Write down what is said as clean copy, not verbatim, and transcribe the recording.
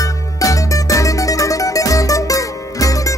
(no speech)